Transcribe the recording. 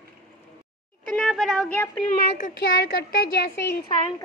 इतना बड़ा हो गया, अपनी माँ का ख्याल करता है जैसे इंसान का।